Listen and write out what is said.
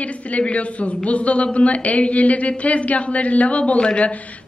Yeri silebiliyorsunuz. Buzdolabını, evyeleri, tezgahları, lavaboları.